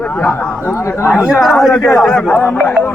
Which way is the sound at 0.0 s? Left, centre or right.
Centre.